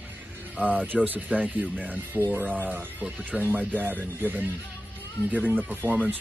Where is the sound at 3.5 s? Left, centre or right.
Right.